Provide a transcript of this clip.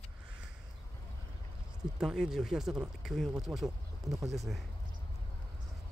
一旦エンジンを冷やしながら吸引を待ちましょう。こんな感じですね。